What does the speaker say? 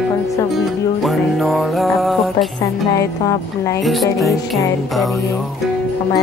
सब वीडियोस हैं। आपको पसंद आए तो आप लाइक करिए, शेयर करिए हमारे।